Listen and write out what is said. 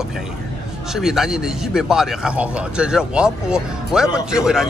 便宜，是比南京的180的还好喝。这是我也不诋毁南京。